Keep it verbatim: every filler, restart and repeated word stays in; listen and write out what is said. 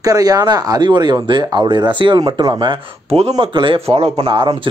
அக்கறையான அறிவுரையை வந்து அவருடைய ரசிகர்கள் மட்டும் இல்லாமல் பொதுமக்களே ஃபாலோ பண்ண ஆரம்பிச்சு.